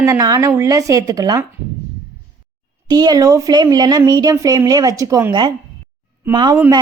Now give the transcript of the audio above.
அந்த நானை உள்ளே சேர்த்துக்கலாம். தீயை லோ ஃப்ளேம் இல்லைன்னா மீடியம் ஃப்ளேம்லேயே வச்சுக்கோங்க. மாவு.